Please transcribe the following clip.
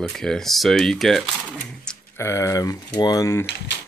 Look here. So you get one,